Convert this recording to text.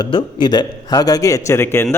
ಇದೆ. ಹಾಗಾಗಿ ಎಚ್ಚರಿಕೆಯಿಂದ.